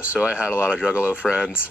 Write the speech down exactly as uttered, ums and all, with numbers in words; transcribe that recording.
So I had a lot of Juggalo friends.